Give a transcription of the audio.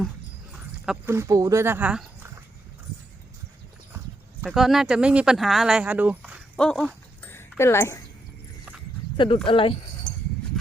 กับคุณปู่ด้วยนะคะ แต่ก็น่าจะไม่มีปัญหาอะไรค่ะดู โอ้โอ้เป็นไร สะดุดอะไร